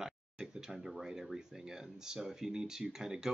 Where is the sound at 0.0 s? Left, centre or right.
Centre.